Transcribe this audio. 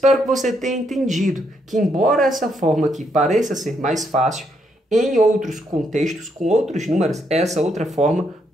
Espero que você tenha entendido que, embora essa forma aqui pareça ser mais fácil, em outros contextos, com outros números, essa outra forma